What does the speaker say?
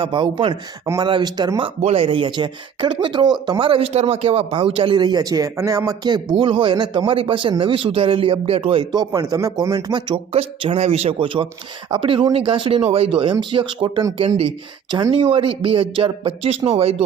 ભાવ પણ અમારા વિસ્તારમાં બોલાઈ રહ્યા છે. ખેડૂત મિત્રો, તમારા વિસ્તારમાં કેવા ભાવ ચાલી રહ્યા છે અને આમાં ક્યાંય ભૂલ હોય અને તમારી પાસે નવી સુધારેલી અપડેટ હોય તો પણ તમે કોમેન્ટમાં ચોક્કસ જણાવી શકો છો. આપણી રૂની ગાંસડીનો વાયદો MCX cotton candy જાન્યુઆરી 2025નો વાયદો.